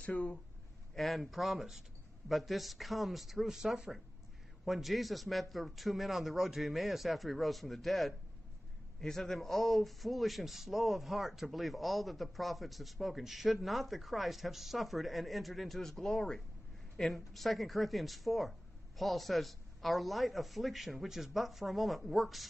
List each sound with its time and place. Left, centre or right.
0.0 s speech: left
0.9 s a man's voice: centre